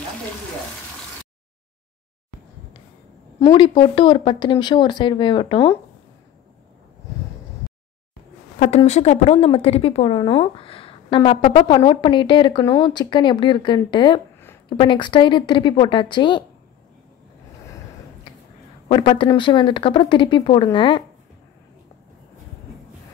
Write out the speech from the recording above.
மூடி போட்டு ஒரு 10 நிமிஷம் ஒரு சைடு வேகட்டும். 10 நிமிஷத்துக்கு அப்புறம் நம்ம திருப்பி போடணும். நம்ம அப்பப்போ நோட் பண்ணிக்கிட்டே இருக்கணும் சிக்கன் எப்படி இருக்குன்ட்டு. இப்போ நெக்ஸ்ட் சைடு திருப்பி போட்டாச்சு. ஒரு 10 நிமிஷம் வெந்ததுக்கப்புறம் திருப்பி போடுங்க.